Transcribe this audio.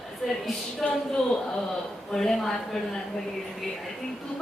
Sir, ಇಷ್ಟೊಂದು ಒಳ್ಳೆ ಮಾತುಗಳು ನನ್ನ ಬಗ್ಗೆ ಹೇಳಿದ್ರಿ. I think ತುಂಬಾ.